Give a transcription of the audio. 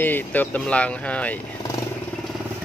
ទើបតម្លើងហើយ។